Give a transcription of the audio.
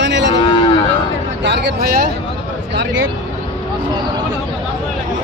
Target ভাইয়া, target.